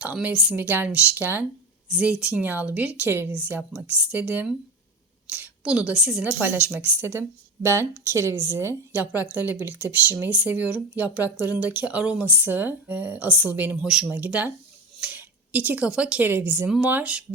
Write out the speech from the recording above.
Tam mevsimi gelmişken zeytinyağlı bir kereviz yapmak istedim. Bunu da sizinle paylaşmak istedim. Ben kerevizi yapraklarıyla birlikte pişirmeyi seviyorum. Yapraklarındaki aroması asıl benim hoşuma giden. 2 kafa kerevizim var.